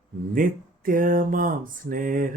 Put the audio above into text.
നിത്യമാം സ്നേഹ.